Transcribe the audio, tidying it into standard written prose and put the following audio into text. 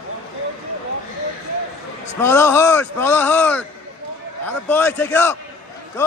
Sprawl out hard, sprawl out hard. Atta boy, take it up. Go.